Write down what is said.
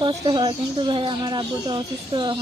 কষ্ট হয়, কিন্তু ভাই আমার আব্বু তো অসুস্থ।